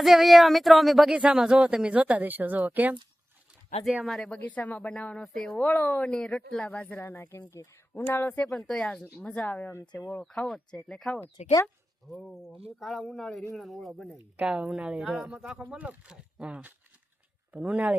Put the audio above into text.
આજે એવા મિત્રો અમે બગીચામાં જોવો, તમે જોતા દેશો, જોવો કેમ આજે અમારે બગીચામાં બનાવવાનો છે ઓળો ને રોટલા બાજરાના. કેમ કે ઉનાળો છે પણ તોય આજ મજા આવે એમ છે. ઓળો ખાવો જ છે એટલે ખાવો જ છે, કેમ? હો, અમે કાળા ઉનાળે રીંગણાનો ઓળો બનાવીએ. કા ઉનાળે? શિયાળામાં તો આખો મલક ખાય. હા, પણ ઉનાળે.